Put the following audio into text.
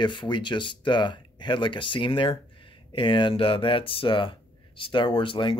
If we just had like a seam there, and that's Star Wars language.